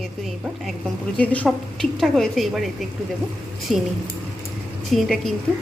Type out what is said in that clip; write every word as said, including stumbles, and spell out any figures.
তো এবার একদম পুরো যেহেতু সব ঠিকঠাক হয়েছে, এবার এতে একটু দেবো চিনি। চিনিটা কিন্তু।